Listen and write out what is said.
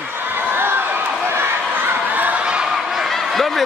Đơn vị.